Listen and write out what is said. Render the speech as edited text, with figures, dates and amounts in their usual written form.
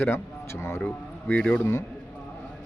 തരാം. ചുമ്മാ ഒരു വീഡിയോ ഇടുന്നു.